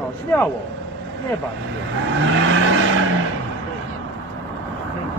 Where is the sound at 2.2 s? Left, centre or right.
Right.